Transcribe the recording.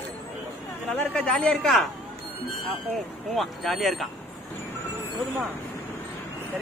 நல்லா இருக்கா? ஜாலியா இருக்கா? ஊமா ஜாலியா இருக்கா? போதுமா?